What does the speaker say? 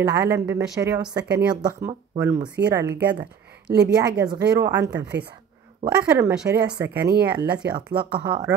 العالم بمشاريعه السكنية الضخمة والمثيرة للجدل اللي بيعجز غيره عن تنفيذها. وآخر المشاريع السكنية التي أطلقها.